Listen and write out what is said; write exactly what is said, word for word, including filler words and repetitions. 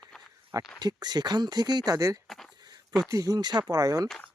আর ঠিক সেখান থেকেই তাদের প্রতিহিংসা পরায়ণ।